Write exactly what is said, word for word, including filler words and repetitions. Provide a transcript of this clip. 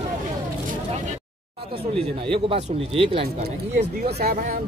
बात तो सुन लीजिए ना, एक बात सुन लीजिए, एक लाइन का है। S D O साहब हैं, हम।